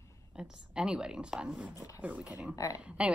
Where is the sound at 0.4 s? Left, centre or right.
Centre.